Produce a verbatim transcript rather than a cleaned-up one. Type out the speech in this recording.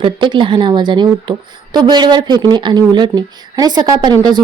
प्रत्येक लहान आवाजाने उठतो. तो बेडवर फेकणे आणि उलटणे आणि सकाळपर्यंत.